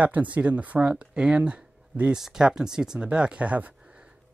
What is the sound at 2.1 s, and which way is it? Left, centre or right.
Speech, centre.